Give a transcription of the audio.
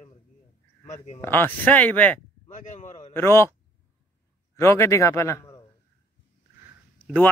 हाँ, सही बे। रो, रो के दिखा पहला।